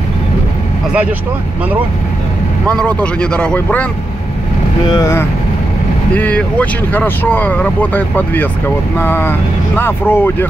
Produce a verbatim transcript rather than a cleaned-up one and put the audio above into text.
А сзади что? Монро? Да. Монро тоже недорогой бренд. И очень хорошо работает подвеска. Вот на, на оффроуде.